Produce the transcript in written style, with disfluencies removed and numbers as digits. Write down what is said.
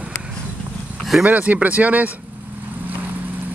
Primeras impresiones.